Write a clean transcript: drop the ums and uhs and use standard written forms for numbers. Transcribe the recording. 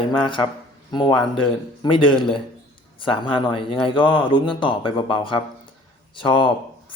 มากครับ เมื่อวานเดินไม่เดินเลย3ฮานอยยังไงก็ลุ้นกันต่อไปเบาๆครับ ชอบ